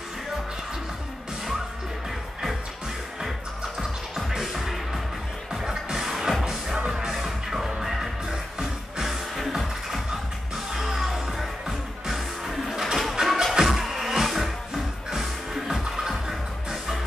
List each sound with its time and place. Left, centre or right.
4.3 s music: centre
5.5 s music: centre
8.3 s music: right
9.6 s music: centre